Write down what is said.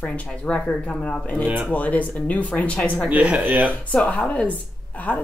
Franchise record coming up, and it is a new franchise record. Yeah. So how does